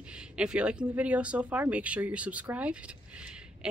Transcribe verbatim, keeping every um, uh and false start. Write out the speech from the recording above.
And if you're liking the video so far, make sure you're subscribed.